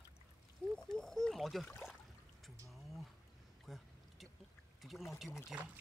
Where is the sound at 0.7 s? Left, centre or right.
Centre.